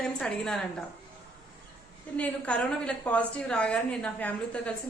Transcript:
Times అడిగినారంట. నేను corona వీళ్ళకి positive రాగానే నేను నా ఫ్యామిలీతో కలిసి.